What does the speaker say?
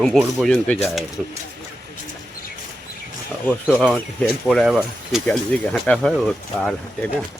মোড় পর্যন্ত যায় এখন। অবশ্য আমার এরপরে আবার বিকালের দিকে হাঁটা হয়, ও আর হাঁটে না।